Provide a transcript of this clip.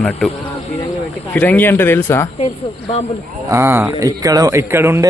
అన్నట్టు. ఫిరంగి అంటే తెలుసా? తెలుసు, బాంబులు. ఇక్కడ ఉండే.